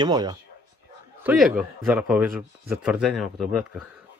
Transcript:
Nie moja. To jego. Zaraz powie, że zatwardzenie ma po tabletkach.